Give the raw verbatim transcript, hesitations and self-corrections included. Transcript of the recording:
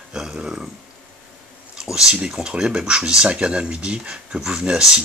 euh, osciller, contrôler, ben vous choisissez un canal MIDI que vous venez assigner.